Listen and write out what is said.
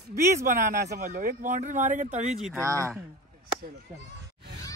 20 बनाना है समझ लो, एक बाउंड्री मारेंगे तभी जीतेंगे। हाँ। चलो।